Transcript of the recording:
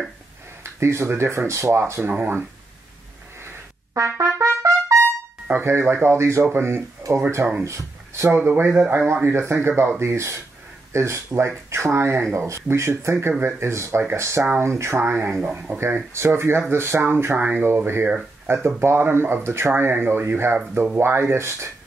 These are the different slots in the horn. Okay, like all these open overtones. So the way that I want you to think about these is like triangles. We should think of it as like a sound triangle, okay? So if you have the sound triangle over here, at the bottom of the triangle you have the widest